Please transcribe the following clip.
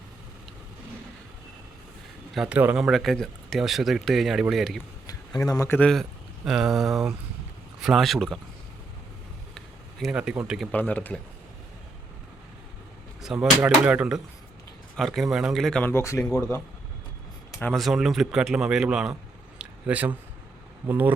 രാത്രി ഉറങ്ങുമ്പോഴൊക്കെ അത്യാവശ്യം ഇത് ഇട്ട് കഴിഞ്ഞാൽ അടിപൊളിയായിരിക്കും. അങ്ങനെ നമുക്കിത് ഫ്ലാഷ് കൊടുക്കാം. ഇങ്ങനെ കത്തിക്കൊണ്ടിരിക്കും പല നിറത്തിൽ. സംഭവം എന്തായാലും അടിപൊളിയായിട്ടുണ്ട്. ആർക്കെങ്കിലും വേണമെങ്കിൽ കമൻറ്റ് ബോക്സിൽ ലിങ്ക് കൊടുക്കാം. ആമസോണിലും ഫ്ലിപ്കാർട്ടിലും അവൈലബിൾ ആണ്. ഏകദേശം 300.